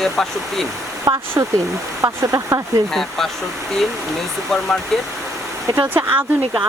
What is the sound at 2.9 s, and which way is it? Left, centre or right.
Speech, centre.